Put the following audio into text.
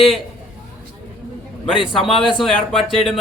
మరి సమావేశం ఏర్పాటు చేయడం.